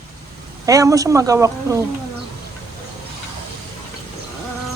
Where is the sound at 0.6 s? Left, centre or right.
Centre.